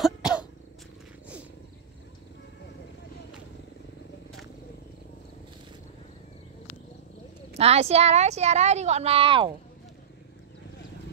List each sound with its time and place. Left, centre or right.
0.0 s cough: centre
7.5 s a woman's voice: right